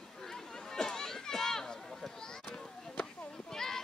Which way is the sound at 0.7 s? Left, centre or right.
Centre.